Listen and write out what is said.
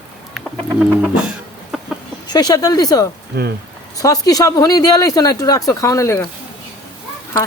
সরিষার তেল দিছো? হুম। সস কি সব হনি দিয়া লাইছো না একটু রাখছো খাওয়ানোর লেগা? হ্যাঁ।